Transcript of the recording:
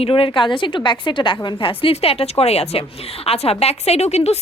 মিররের কাজ আছে। একটু ব্যাক সাইডটা দেখাবেন ভাইয়া, স্লিভসটা অ্যাটাচ করাই আছে। আচ্ছা, ব্যাক সাইডেও কিন্তু।